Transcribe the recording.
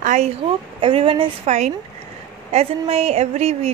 I hope everyone is fine. As in my every